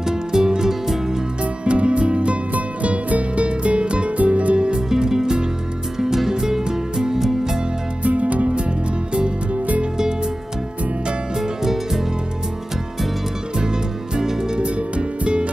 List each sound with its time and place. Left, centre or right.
0.0 s music: right
1.4 s music: right
2.5 s music: right
4.2 s music: right
4.6 s music: right
4.8 s music: right
8.0 s music: right
11.3 s music: centre
14.6 s music: right